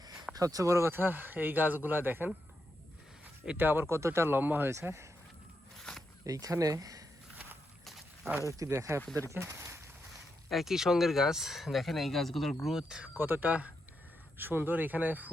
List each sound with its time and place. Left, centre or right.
0.0 s a sound: right
0.3 s speech: right
0.9 s speech: right
3.6 s speech: right
4.7 s speech: right
5.9 s walk: centre
6.2 s speech: right
7.9 s a sound: centre
8.4 s speech: right
9.3 s a sound: right
10.5 s speech: centre
13.1 s speech: right